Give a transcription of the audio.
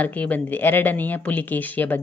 ಮಾರ್ಕಿಗೆ ಬಂದಿದೆ ಎರಡನೆಯ ಪುಲಿಕೇಶಿಯ ಬಗ್ಗೆ.